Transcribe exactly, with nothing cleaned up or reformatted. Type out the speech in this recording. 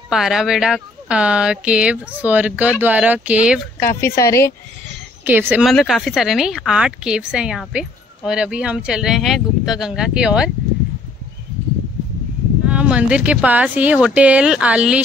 पारावेड़ा केव, स्वर्ग द्वारा केव, काफ़ी सारे केव्स, मतलब काफ़ी सारे नहीं, आठ केव्स हैं यहाँ पे। और अभी हम चल रहे हैं गुप्त गंगा की ओर। हाँ, मंदिर के पास ही होटल आली।